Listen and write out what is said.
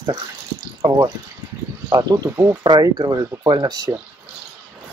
Вот. А тут Ву проигрывает буквально всем.